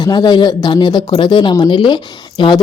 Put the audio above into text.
ಧಾನ್ಯದ ಕೊರತೆ ನಮ್ಮ ಮನೇಲಿ ಯಾವುದೇ.